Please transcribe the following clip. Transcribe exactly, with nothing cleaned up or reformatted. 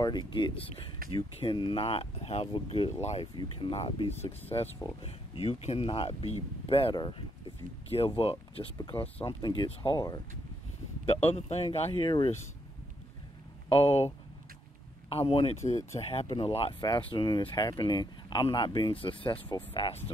It gets, you cannot have a good life. You cannot be successful. You cannot be better if you give up just because something gets hard. The other thing I hear is, oh, I want it to, to happen a lot faster than it's happening. I'm not being successful fast